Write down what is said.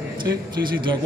Sí, estoy de acuerdo.